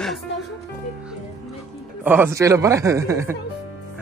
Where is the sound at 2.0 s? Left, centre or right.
Centre.